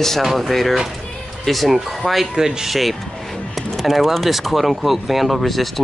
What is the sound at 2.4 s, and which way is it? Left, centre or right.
Speech, centre.